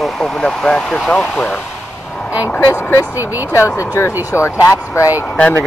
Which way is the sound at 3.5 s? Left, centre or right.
Left.